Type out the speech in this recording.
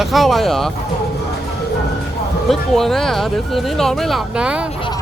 เข้าไปเหรอ ไม่กลัวแน่เดี๋ยวคืนนี้นอนไม่หลับนะ